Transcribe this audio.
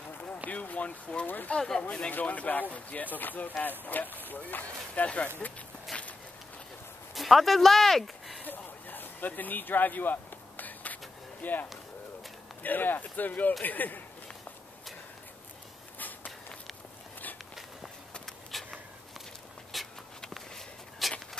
Do one forward and then go into backwards. Yeah. Yeah. That's right. Other leg. Let the knee drive you up. Yeah. Yeah. It's time to go.